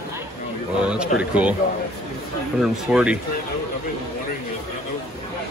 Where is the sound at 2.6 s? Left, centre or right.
Centre.